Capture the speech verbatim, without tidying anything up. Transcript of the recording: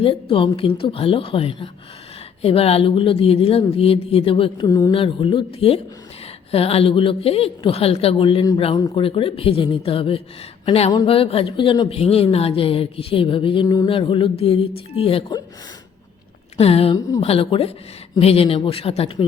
দম কিন্তু ভালো হয় না। এবার আলুগুলো দিয়ে দিলাম, দিয়ে দিয়ে দেবো একটু নুন আর হলুদ দিয়ে আলুগুলোকে একটু হালকা গোল্ডেন ব্রাউন করে করে ভেজে নিতে হবে। মানে এমনভাবে ভাজবো যেন ভেঙে না যায় আর কি, সেইভাবে যে নুন আর হলুদ দিয়ে দিচ্ছি, দিয়ে এখন ভালো করে ভেজে নেব সাত আট মিনিট।